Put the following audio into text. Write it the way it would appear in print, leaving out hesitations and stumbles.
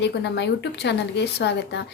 ನಮ್ಮ ಯೂಟ್ಯೂಬ್ ಚಾನಲ್ಗೆ ಸ್ವಾಗತ.